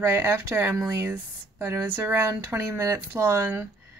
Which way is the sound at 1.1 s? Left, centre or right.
Right.